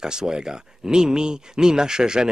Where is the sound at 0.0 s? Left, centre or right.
Right.